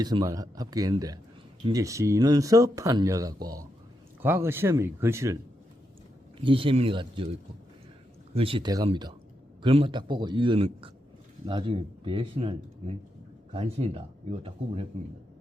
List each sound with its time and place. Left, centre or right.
0.0 s speech: centre
6.4 s speech: right
8.4 s speech: right